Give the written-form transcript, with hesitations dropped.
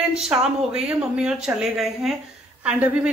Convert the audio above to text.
शाम हो गई है, मम्मी और चले गए हैं एंड अभी मेरी।